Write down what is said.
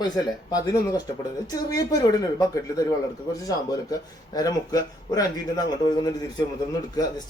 പൈസ അല്ലേ? അപ്പൊ അതിനൊന്നും കഷ്ടപ്പെടുന്നത് ചെറിയ പരിപാടി. ബക്കറ്റിൽ തരി വെള്ളം എടുക്കുക, കുറച്ച് ഷാമ്പു എടുക്കുക, നേരെ മുക്കുക, ഒരു 5 മിനിറ്റ് അങ്ങോട്ട് പോയി വന്നിട്ട് തിരിച്ചു വരുമ്പോൾ എടുക്കുക. ജസ്റ്റ്.